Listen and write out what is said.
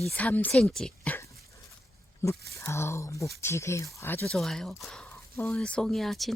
2, 3cm. 묵직해요. 아주 좋아요. 송이야.